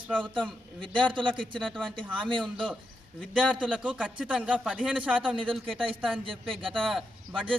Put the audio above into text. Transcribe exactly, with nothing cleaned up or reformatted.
ప్రభుత్వం విద్యార్థులకు ఇచ్చినటువంటి హామీ ఉందో, విద్యార్థులకు ఖచ్చితంగా పదిహేను శాతం నిధులు కేటాయిస్తా అని చెప్పి గత బడ్జెట్.